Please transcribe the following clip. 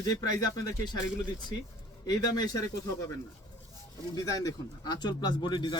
যে প্রাইসে আপনাদেরকে এই শাড়িগুলো দিচ্ছি, এই দামে এই শাড়ি কোথাও পাবেন না। এবং ডিজাইন দেখুন, আঁচল plus body design.